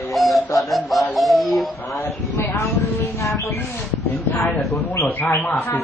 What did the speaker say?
เหมือนตอนนั้นมารีบหากันอีก ไม่เอาเลยงานตัวนี้ เห็นชายแต่ตัวนู้นเหรอชายมาก